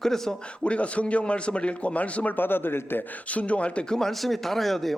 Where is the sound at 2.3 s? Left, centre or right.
Left.